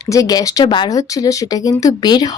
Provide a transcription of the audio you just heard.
যে গ্যাসটা বার হচ্ছিল সেটা কিন্তু বের।